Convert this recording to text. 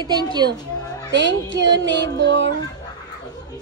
Thank you. Thank you, neighbor.